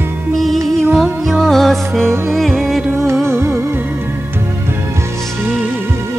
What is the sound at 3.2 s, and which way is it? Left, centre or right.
Music, right.